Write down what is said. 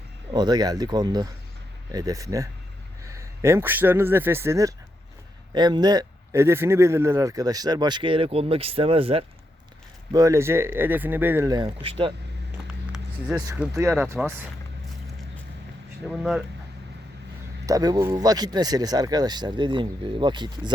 O da geldi kondu hedefine. Hem kuşlarınız nefeslenir hem de hedefini belirler arkadaşlar. Başka yere konmak istemezler. Böylece hedefini belirleyen kuş da size sıkıntı yaratmaz. Şimdi bunlar tabii bu vakit meselesi arkadaşlar. Dediğim gibi vakit,